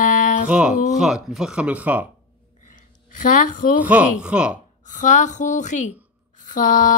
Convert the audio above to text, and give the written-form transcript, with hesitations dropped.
خا خا، نفخم الخاء. خا خو خا خا خا خو خي. خا.